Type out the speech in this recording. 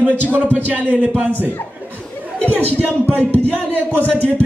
Chikolopo chalele panse. Ilyashi lya mupaipi lyalekosa.